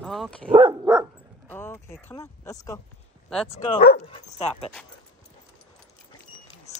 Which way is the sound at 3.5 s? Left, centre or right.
Left.